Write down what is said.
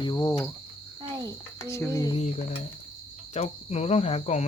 วีโว ใช่ ชื่อวีวีก็ได้ เจ้าหนูต้องหากล่อง